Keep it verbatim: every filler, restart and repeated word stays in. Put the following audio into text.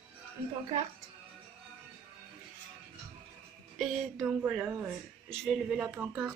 Une pancarte. Et donc voilà, euh, je vais lever la pancarte.